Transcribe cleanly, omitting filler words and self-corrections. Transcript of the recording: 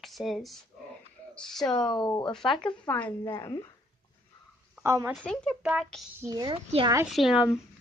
X's. So if I could find them, I think they're back here. Yeah, I see them.